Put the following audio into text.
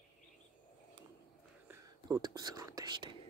Uite cum se rotește.